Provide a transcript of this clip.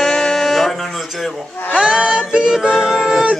Right under the table. Happy birthday.